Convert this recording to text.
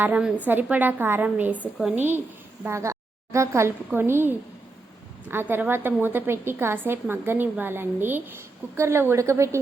సరిపడా కారం వేసుకొని బాగా కలుపుకొని ఆ తర్వాత మూత పెట్టి కాసేపు మగ్గనివ్వాలండి. కుక్కర్లో ఉడకబెట్టి.